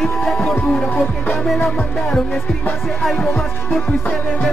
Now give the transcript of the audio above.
La cordura, porque ya me la mandaron. Escríbase algo más, porque ustedes me